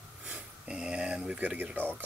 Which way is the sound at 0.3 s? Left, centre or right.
Centre.